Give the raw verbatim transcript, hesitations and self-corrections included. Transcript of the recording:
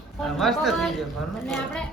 મસ્ત થઈ ગયો ફોનનો. અને આપણે.